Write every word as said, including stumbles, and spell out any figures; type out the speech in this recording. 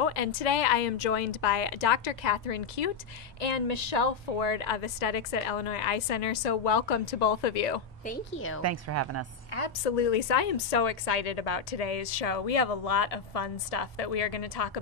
And today I am joined by Doctor Catherine Cute and Michelle Ford of Aesthetics at Illinois Eye Center. So welcome to both of you. Thank you. Thanks for having us. Absolutely. So I am so excited about today's show. We have a lot of fun stuff that we are gonna talk about.